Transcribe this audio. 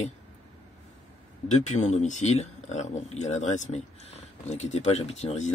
Depuis mon domicile, alors bon, il y a l'adresse, mais ne vous inquiétez pas, j'habite une résidence.